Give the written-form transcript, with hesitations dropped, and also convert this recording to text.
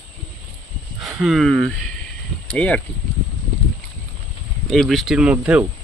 এই আর কি, এই বৃষ্টির মধ্যেও।